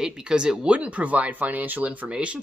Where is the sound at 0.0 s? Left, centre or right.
Centre.